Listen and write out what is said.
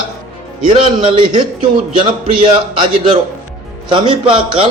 ಇರಾನ್ನಲ್ಲಿ ಹೆಚ್ಚು ಜನಪ್ರಿಯ ಆಗಿದ್ದರು. ಸಮೀಪ ಕಾಲ.